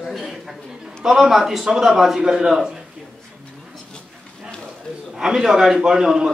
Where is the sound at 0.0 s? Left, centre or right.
Centre.